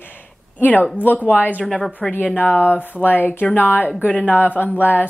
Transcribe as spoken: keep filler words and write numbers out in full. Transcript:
You know, look-wise, you're never pretty enough, like you're not good enough unless.